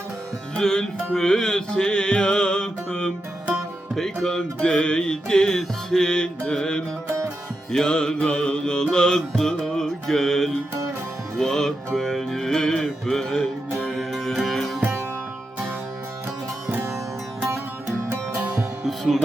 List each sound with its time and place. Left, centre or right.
0.5 s music: centre
16.6 s music: right
18.9 s music: centre